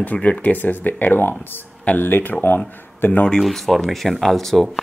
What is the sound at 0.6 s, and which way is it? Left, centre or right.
Speech, left.